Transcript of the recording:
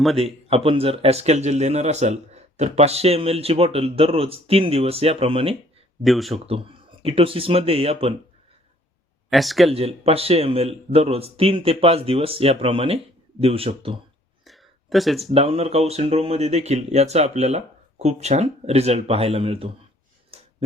मध्ये आपण जर ॲस्कॅल जेल देणार असाल तर 500 mlची बॉटल दररोज 3 दिवस याप्रमाणे देऊ शकतो. किटोसिसमध्येही आपण ॲस्कॅल जेल 500 ml दररोज 3 ते 5 दिवस याप्रमाणे देऊ शकतो. तसेच डाउनर काऊ सिंड्रोममध्ये देखील याचा आपल्याला खूप छान रिझल्ट पाहायला मिळतो.